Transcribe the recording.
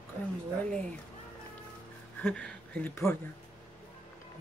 Cómo huele. Gilipollas.